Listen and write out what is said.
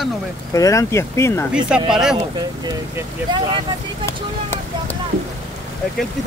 Pero era antiespina. Pisa parejo. Es que él pisa.